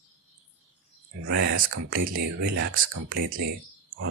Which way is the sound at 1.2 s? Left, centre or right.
Right.